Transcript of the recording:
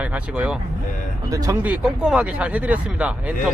잘 가시고요. 예. 아무튼 정비 꼼꼼하게 잘 해드렸습니다. 엔터.